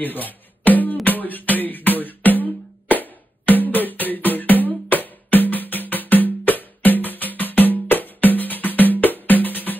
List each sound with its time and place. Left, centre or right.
0.0 s music: left